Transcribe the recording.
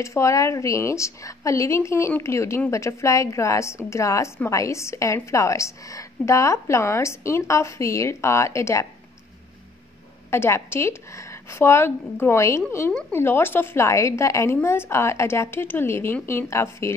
For a range a living thing including butterfly, grass, mice and flowers. The plants in a field are adapted for growing in lots of light. The animals are adapted to living in a field.